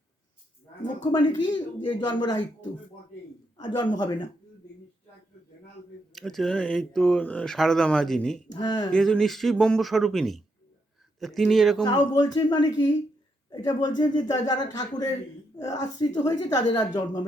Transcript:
মোক্ষ মানে কি? যে জন্মরাহিত্য, আর জন্ম হবে না। আচ্ছা, এই তো সারদা মা যিনি, হ্যাঁ, তিনি তো নিশ্চয়ই ব্রহ্মস্বরূপিণী, তা তিনি এরকম তাও বলছেন মানে কি, এটা বলছেন যে যারা ঠাকুরের আশ্রিত হয়েছে তাদের আর জন্ম হবে।